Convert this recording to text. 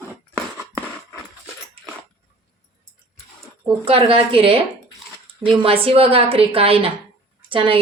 ಕುಕ್ಕರ್ಗೆ ಹಾಕಿರೆ ನೀವು ಮಸಿವಾಗ ಹಾಕ್ರಿ ಕಾಯಿನ, ಚೆನ್ನಾಗಿ.